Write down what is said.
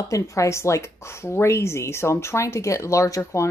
Up in price like crazy. So I'm trying to get larger quantities.